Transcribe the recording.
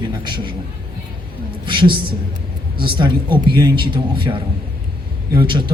Na krzyżu. Wszyscy zostali objęci tą ofiarą. I Ojcze, to